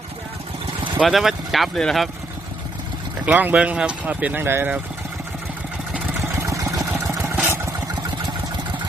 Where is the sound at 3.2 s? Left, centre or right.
Right.